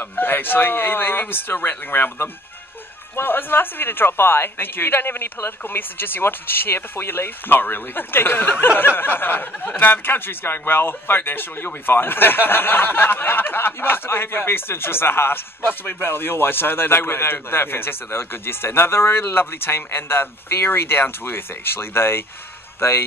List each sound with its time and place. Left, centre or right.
0.0 s speech: left